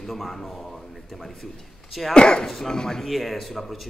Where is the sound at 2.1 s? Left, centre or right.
Left.